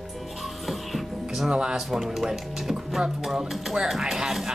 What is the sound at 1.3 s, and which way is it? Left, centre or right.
Speech, centre.